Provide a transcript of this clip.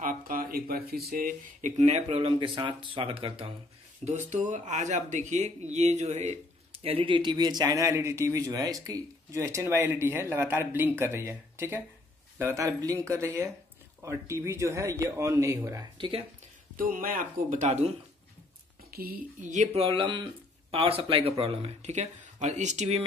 आपका एक बार फिर से एक नए प्रॉब्लम के साथ स्वागत करता हूं। दोस्तों आज आप देखिए, ये जो है LED TV है, चाइना LED TV जो है, इसकी जो stand by LED है लगातार ब्लिंक कर रही है, ठीक है, लगातार ब्लिंक कर रही है और टीवी जो है ये ऑन नहीं हो रहा है, ठीक है। तो मैं आपको बता दूं कि ये problem power supply का प्रॉब्लम है, ठीक है। और इस टीवी में।